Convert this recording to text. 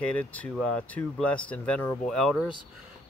To two blessed and venerable elders.